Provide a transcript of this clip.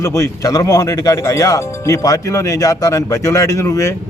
పోయి చంద్రమోహన్ రెడ్డి కాడికి అయ్యా నీ పార్టీలో నేను చేస్తానని బతిలాడింది నువ్వే.